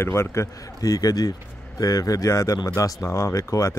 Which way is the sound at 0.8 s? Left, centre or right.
Left.